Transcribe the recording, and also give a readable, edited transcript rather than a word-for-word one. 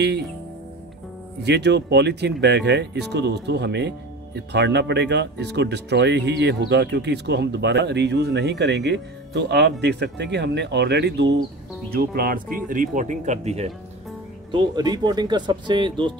ये जो polythene bag है इसको दोस्तों हमें फाड़ना पड़ेगा, इसको डिस्ट्रॉय ही ये होगा क्योंकि इसको हम दोबारा रीयूज़ नहीं करेंगे। तो आप देख सकते हैं कि हमने ऑलरेडी दो जो प्लांट्स की रीपॉटिंग कर दी है। तो रीपॉटिंग का सबसे दोस्तों।